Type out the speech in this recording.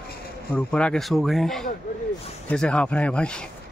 और ऊपर आके सो गए हैं, ऐसे हाँफ रहे हैं भाई।